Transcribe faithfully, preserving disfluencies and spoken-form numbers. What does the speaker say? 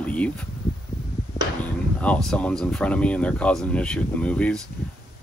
Leave. I mean, oh, someone's in front of me and they're causing an issue at the movies.